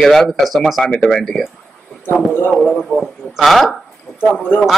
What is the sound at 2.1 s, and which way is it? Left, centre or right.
Speech, left.